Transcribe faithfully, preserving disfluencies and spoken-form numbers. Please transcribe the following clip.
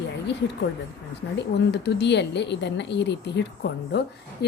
ಹಿಡ್ಕೊಳ್ಬೇಕು friends. ನೋಡಿ, ಒಂದು ತುದಿಯಲ್ಲಿ ಇದನ್ನು ಈ ರೀತಿ ಹಿಡ್ಕೊಂಡು.